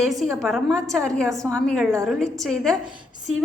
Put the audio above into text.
தேசிக பரமாச்சாரியார் சுவாமிகள் அருளிச் செய்த சிவ.